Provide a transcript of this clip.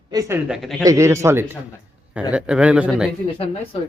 এই সাইডে দেখেন, এখানে এই যে এটা solid। Ventilation নাই। হ্যাঁ, ভেন্টিলেশন নাই। ভেন্টিলেশন নাই, সো।